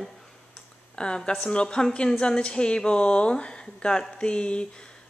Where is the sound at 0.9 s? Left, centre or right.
Centre.